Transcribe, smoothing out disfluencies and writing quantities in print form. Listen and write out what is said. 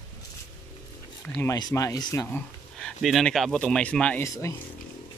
Ay, mais-mais na oh. Di na ni kaabot og mais-mais oy.